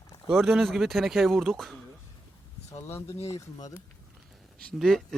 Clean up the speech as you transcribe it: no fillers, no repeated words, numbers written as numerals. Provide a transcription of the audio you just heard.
Gördüğünüz gibi tenekeyi vurduk. Sallandı, niye yıkılmadı? Şimdi.